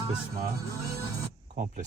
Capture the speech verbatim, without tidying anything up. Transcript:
Kısmı komple.